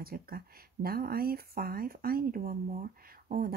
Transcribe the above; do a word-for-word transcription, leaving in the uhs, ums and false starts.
가질까? Now I have five. I need one more. 어,